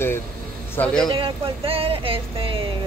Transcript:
Yo llegué al cuartel,